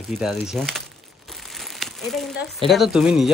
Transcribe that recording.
কিটা দিছে? এটা কিন্তু এটা তো তুমি নিজে।